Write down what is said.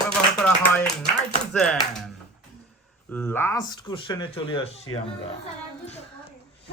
ব্যবহার করা হয় নাইট্রোজেন। লাস্ট কোশ্চেনে চলে আসছি আমরা।